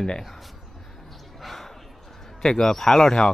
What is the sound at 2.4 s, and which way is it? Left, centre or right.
Speech, left.